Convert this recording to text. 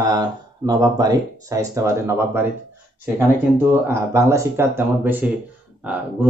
নবাব বাড়ি, শায়েস্তাবাদের নবাব বাড়ি, সেখানে কিন্তু বাংলা শিক্ষার তেমন বেশি গুরুত্ব।